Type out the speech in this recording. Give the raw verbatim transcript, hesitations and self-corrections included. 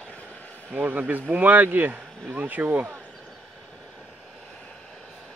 Можно без бумаги, без ничего.